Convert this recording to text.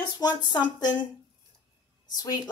Just want something sweet.